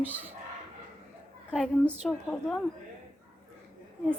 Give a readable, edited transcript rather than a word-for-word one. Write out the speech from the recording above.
Kaybımız çok oldu ama.